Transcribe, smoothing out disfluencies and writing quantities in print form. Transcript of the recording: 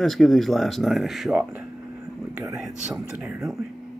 Let's give these last 9 a shot. We got to hit something here, don't we?